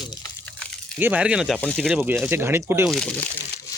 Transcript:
घे बाहेर घे ना ते, आपण तिकडे बघूया. ते घाणीत कुठे येऊ शकतो.